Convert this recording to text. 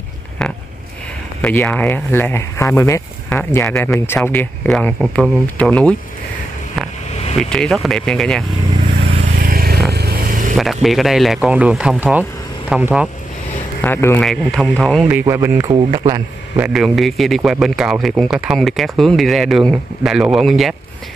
Và dài là 20 m, dài ra bên sau kia gần chỗ núi. Vị trí rất là đẹp nha cả nhà. Và đặc biệt ở đây là con đường thông thoáng. Đường này cũng thông thoáng đi qua bên khu đất lành, và đường đi kia đi qua bên cầu thì cũng có thông đi các hướng đi ra đường đại lộ Võ Nguyên Giáp.